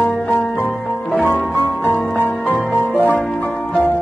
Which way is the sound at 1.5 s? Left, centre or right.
Left.